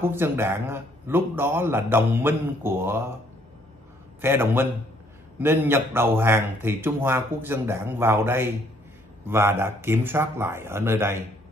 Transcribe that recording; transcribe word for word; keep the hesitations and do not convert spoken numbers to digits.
Quốc dân Đảng lúc đó là đồng minh của phe đồng minh, nên Nhật đầu hàng thì Trung Hoa Quốc dân Đảng vào đây và đã kiểm soát lại ở nơi đây.